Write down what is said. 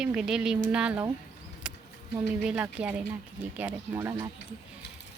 કેમ કે ડેલી હું ના લઉં, મમ્મી વહેલા ક્યારે નાખી દે, ક્યારેક મોડા નાખી દે.